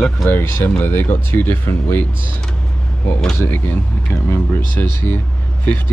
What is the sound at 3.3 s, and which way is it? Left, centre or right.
Speech, left.